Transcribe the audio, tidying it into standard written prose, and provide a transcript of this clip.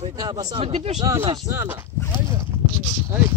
ما تقدرش. صالح صالح.